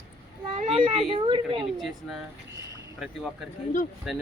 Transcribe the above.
దీనికి ఇక్కడికి విచ్చేసిన ప్రతి ఒక్కరికి ధన్యవాదాలు.